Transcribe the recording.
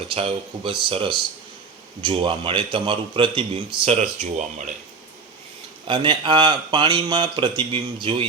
પડછાયો ખૂબ જ સરસ જોવા મળે, તમારું પ્રતિબિંબ સરસ જોવા મળે. અને આ પાણીમાં પ્રતિબિંબ જોઈ.